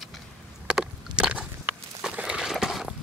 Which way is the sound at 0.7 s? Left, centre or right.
Centre.